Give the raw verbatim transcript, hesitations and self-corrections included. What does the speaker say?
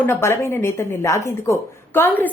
ఉన్న బలమైన నేతల్ని లాగేందుకు కాంగ్రెస్.